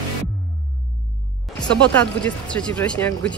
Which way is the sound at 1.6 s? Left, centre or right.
Centre.